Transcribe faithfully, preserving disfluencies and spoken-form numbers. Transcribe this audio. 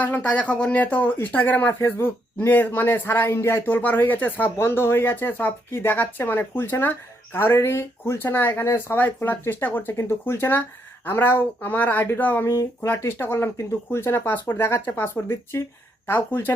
আসলাম তাজা খবর নিয়ে। তো ইনস্টাগ্রাম আর ফেসবুক নিয়ে মানে সারা ইন্ডিয়ায় তোলপাড় হয়ে গেছে, সব বন্ধ হয়ে গেছে, সব কি দেখাচ্ছে মানে খুলছে না, কারোরই খুলছে না। এখানে সবাই খোলার চেষ্টা করছে কিন্তু খুলছে না। আমরাও আমার আইডিটাও আমি খোলার চেষ্টা করলাম কিন্তু খুলছে না। পাসপোর্ট দেখাচ্ছে, পাসপোর্ট দিচ্ছি তাও খুলছে না।